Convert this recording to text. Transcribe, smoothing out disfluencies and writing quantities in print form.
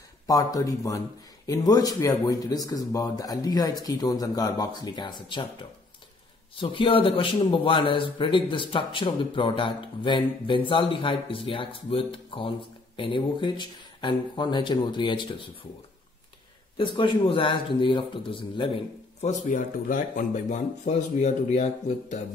Part 31, in which we are going to discuss about the aldehydes, ketones and carboxylic acid chapter. So here the question number 1 is predict the structure of the product when benzaldehyde is reacts with NaOH and HNO3H2SO4. This question was asked in the year of 2011. First we have to write one by one. First we have to react with